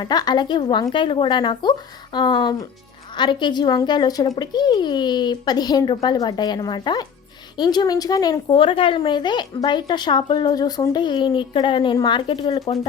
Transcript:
అలాగే వంకాయలు కూడా నాకు అర కేజీ వంకాయలు వచ్చేటప్పటికి 15 రూపాయలు పడ్డాయి అనమాట. ఇంచుమించుగా నేను కూరగాయల మీదే బయట షాపుల్లో చూసుకుంటే ఇక్కడ నేను మార్కెట్కి వెళ్ళి కొంటాను.